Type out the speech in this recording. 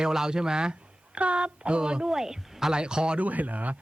วเราใช่ไหม ครับคอด้วย อะไรคอด้วยเหรอ?